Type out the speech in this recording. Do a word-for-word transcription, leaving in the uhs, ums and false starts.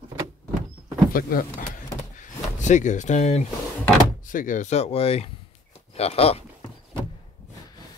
Flick that. Seat goes down, seat goes that way. Haha.